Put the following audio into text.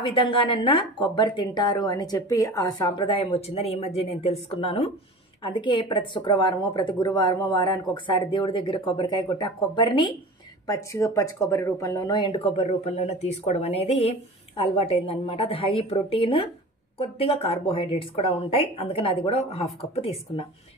ఆ విధంగానన్నా కొబ్బరి తింటారు అని చెప్పి ఆ సాంప్రదాయం వచ్చిందని ఈ మధ్య నేను తెలుసుకున్నాను. అందుకే ప్రతి శుక్రవారమో ప్రతి గురువారమో వారానికి ఒకసారి దేవుడి దగ్గర కొబ్బరికాయ కొట్టి ఆ కొబ్బరిని పచ్చి కొబ్బరి రూపంలోనో ఎండు కొబ్బరి రూపంలోనో తీసుకోవడం అనేది అలవాటైందనమాట. అది హై ప్రోటీన్, కొద్దిగా కార్బోహైడ్రేట్స్ కూడా ఉంటాయి. అందుకని అది కూడా హాఫ్ కప్పు తీసుకున్నా.